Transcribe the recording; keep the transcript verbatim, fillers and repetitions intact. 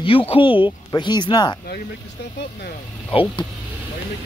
You cool, but he's not. Now you're making stuff up now. Oh. Now you're making